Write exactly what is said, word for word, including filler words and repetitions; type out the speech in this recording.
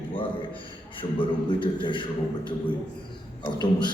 Відваги, щоб робити те, що робите ви. А в тому.